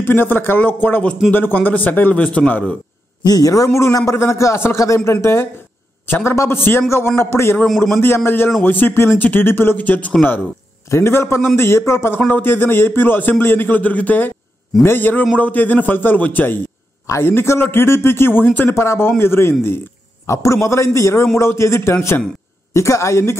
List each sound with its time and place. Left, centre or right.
0.0 s a man's voice: left
3.3 s a man's voice: left
10.9 s a man's voice: left
18.8 s a man's voice: left
20.2 s a man's voice: left